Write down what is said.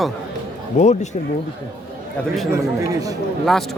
বহুত ডিস্টেন্স, বহুত ডিস্টেন্স, এত ডিস্টেন্স মানে লাস্ট।